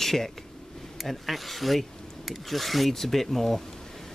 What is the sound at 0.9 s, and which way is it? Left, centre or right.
Speech, centre.